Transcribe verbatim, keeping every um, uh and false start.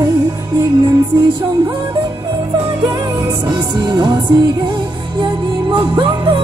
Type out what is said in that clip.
亦能自創我的煙花景。神是我自己，若然目光。